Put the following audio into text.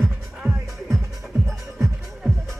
Άιντε.